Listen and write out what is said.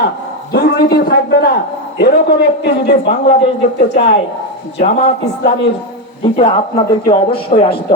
দুর্নীতি থাকবে না, এরকম একটি যদি বাংলাদেশ দেখতে চায়, জামাত ইসলামীর দিকে আপনাদেরকে অবশ্যই আসতে।